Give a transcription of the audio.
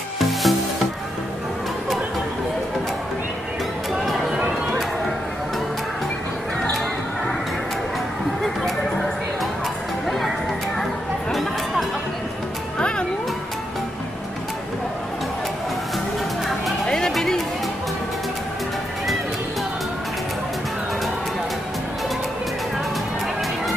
Ah, ano? Ayun na, bilis.